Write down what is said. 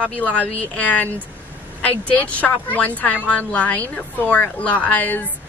Hobby Lobby, and I did shop one time online for La'ah's